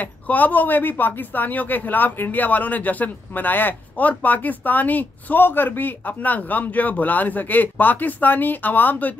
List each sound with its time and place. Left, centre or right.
0.0 s speech: left